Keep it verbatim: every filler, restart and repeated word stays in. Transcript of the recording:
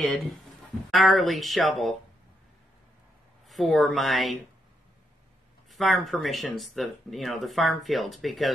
Gnarly shovel for my farm permissions, the you know, the farm fields, because